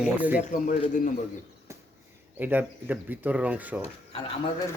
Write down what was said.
মসজিদ। 1 নম্বর, এটা 2 নম্বর গেট। এটা এটা ভিতরের অংশ। আর আমাদের।